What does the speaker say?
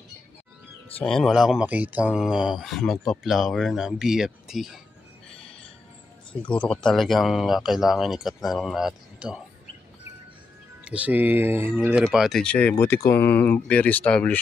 So ayan, wala akong makitang magpa-flower na BFT. Siguro ko talagang kailangan i-cut na lang natin to. Kasi newly repotted siya eh. Buti kung very established.